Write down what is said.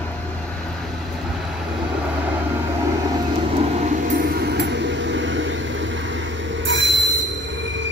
(no speech)